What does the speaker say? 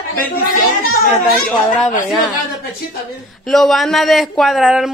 Bendición. Está descuadrado ya. Lo van a descuadrar al